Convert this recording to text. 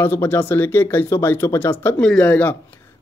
1850 से लेके 2100 2250 तक मिल जाएगा।